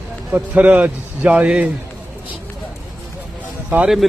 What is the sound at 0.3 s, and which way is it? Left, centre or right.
A man's voice, right.